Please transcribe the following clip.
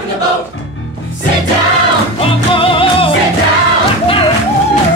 The boat. Sit down! Oh, oh. Sit down!